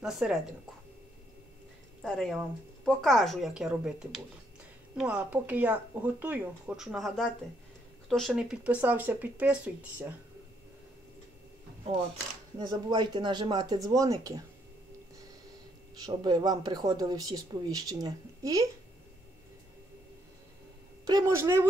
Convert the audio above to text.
На серединку. Зараз я вам покажу, як я робити буду. Ну, а поки я готую, хочу нагадати, хто ще не підписався, підписуйтеся. От. Не забувайте нажимати дзвоники, щоб вам приходили всі сповіщення. І при можливості.